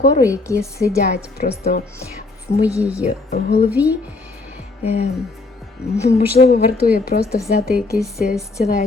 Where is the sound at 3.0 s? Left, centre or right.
Left.